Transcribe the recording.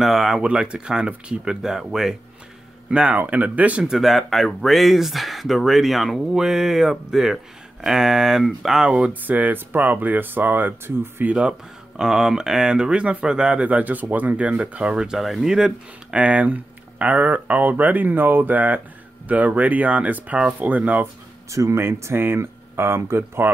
I would like to kind of keep it that way. Now, in addition to that, I raised the Radion way up there, and I would say it's probably a solid 2 feet up. And the reason for that is I just wasn't getting the coverage that I needed, and I already know that the Radion is powerful enough to maintain good power.